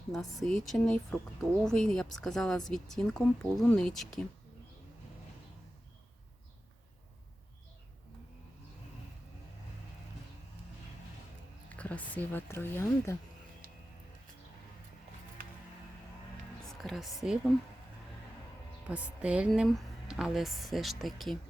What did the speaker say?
Насичений, фруктовий, я б сказала, з відтінком полунички. Красива троянда з красивим пастельним, але все ж таки